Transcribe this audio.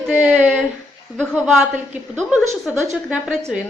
Виховательки подумали, що садочок не працює.